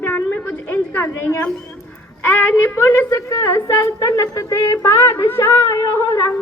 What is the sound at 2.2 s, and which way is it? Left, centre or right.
A woman's voice, left.